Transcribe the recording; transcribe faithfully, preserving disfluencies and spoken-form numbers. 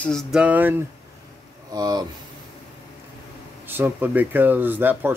Is done. Uh, simply because that part's